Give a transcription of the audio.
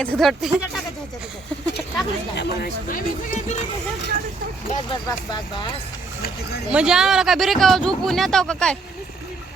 वाटते. बस बस बस बस बस. म्हणजे आम्हाला काय ब्रेकावर झोपून येताव का काय?